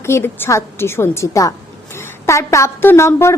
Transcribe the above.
ছাত্রী সঞ্চিতা। তার প্রাপ্ত নম্বর।